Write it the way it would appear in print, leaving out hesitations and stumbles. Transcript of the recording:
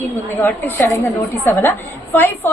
ఉంది కాబట్టి సడన్ గా నోటీస్ అవ్వాలా. 5.